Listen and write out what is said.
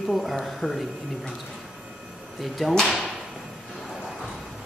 People are hurting in New Brunswick. They don't.